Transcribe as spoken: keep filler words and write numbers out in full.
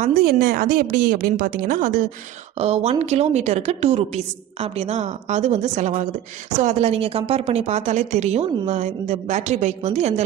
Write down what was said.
அது என்ன, அது எப்படி அப்படின்னு பார்த்தீங்கன்னா, அது ஒன் கிலோமீட்டருக்கு டூ ருபீஸ் அப்படி தான் அது வந்து செலவாகுது. ஸோ அதில் நீங்கள் கம்பேர் பண்ணி பார்த்தாலே தெரியும், இந்த பேட்ரி பைக் வந்து எந்த.